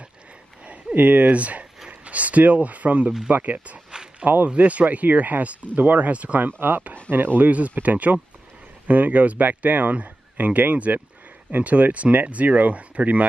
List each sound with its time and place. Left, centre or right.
0.9 s speech: right
4.2 s speech: right
4.6 s speech: right
6.4 s speech: right